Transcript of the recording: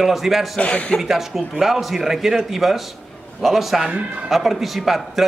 Les diverses activitats culturals i recreatives, l'Alessandre ha participat.